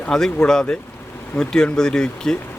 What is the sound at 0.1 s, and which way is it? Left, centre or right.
Speech, centre.